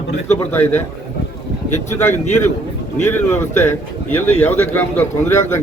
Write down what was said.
ಬಿಸಿಲು ಬರ್ತಾ ಇದೆ. ಹೆಚ್ಚಿನಾಗಿ ನೀರಿನ ವ್ಯವಸ್ಥೆ ಎಲ್ಲಿ ಯಾವುದೇ ಗ್ರಾಮದ ತೊಂದರೆ ಆಗದಂಗೆ.